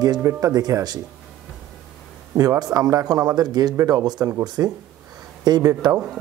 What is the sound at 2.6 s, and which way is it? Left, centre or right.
Speech, right.